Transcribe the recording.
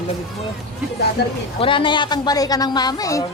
Wala na yatang balikan ng mama eh.